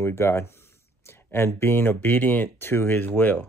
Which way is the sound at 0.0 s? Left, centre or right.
Left.